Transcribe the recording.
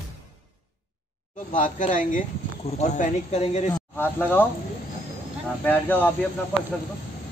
लोग भाग कर आएंगे और पैनिक करेंगे। हाथ लगाओ, हाँ, बैठ जाओ, आप भी अपना पर्स रख दो।